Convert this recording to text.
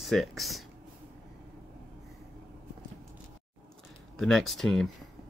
6. The next team.